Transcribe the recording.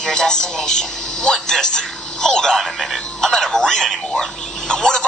Your destination. What destination? Hold on a minute. I'm not a Marine anymore. What if